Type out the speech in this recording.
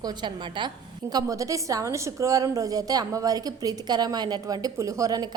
అనమాట. ఇంకా మొదటి శ్రావణ శుక్రవారం రోజు అయితే అమ్మవారికి ప్రీతికరమైనటువంటి పులిహోరని.